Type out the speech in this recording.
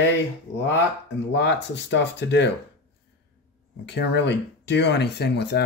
A lot and lots of stuff to do. We can't really do anything without.